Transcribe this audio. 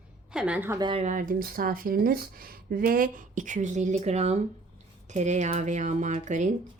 Hemen haber verdi misafiriniz ve 250 gram tereyağı veya margarin.